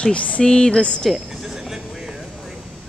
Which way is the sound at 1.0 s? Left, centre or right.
Centre.